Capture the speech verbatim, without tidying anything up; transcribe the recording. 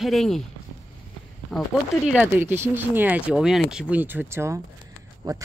패랭이. 어, 꽃들이라도 이렇게 싱싱해야지 오면은 기분이 좋죠. 뭐.